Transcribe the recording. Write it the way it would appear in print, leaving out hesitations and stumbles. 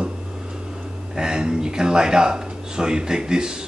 and you can light up. So you take this.